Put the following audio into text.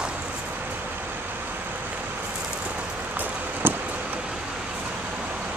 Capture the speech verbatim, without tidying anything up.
(no speech)